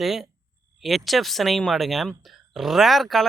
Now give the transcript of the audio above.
HF சினை மாடுங்க. Rare colour.